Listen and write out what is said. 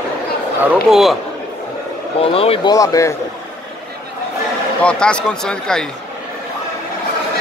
Parou boa. Bolão e bola aberta. Totais condições de cair.